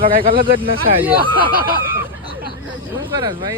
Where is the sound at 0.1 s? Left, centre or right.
Right.